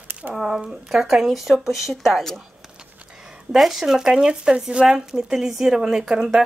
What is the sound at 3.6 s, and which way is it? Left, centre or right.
Speech, centre.